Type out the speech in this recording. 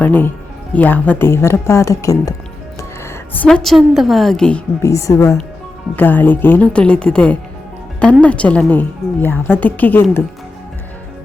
ಯಾವ ದೇವರ ಪಾದಕ್ಕೆಂದು. ಸ್ವಚ್ಛಂದವಾಗಿ ಬೀಸುವ ಗಾಳಿಗೇನು ತಿಳಿದಿದೆ ತನ್ನ ಚಲನೆ ಯಾವ ದಿಕ್ಕಿಗೆಂದು.